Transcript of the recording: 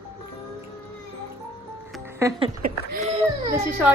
तशी शॉर्ट.